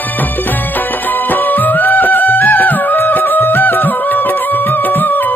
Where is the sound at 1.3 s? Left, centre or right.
Left.